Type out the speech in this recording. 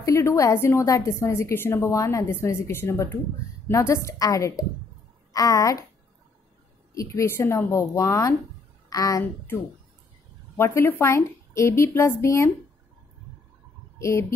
What will you do? As you know that this one is equation number 1 and this one is equation number 2. Now just add it. Add equation number 1 and 2. What will you find? AB plus BM, AB.